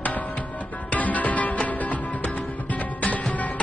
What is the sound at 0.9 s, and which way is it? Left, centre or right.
Music, left.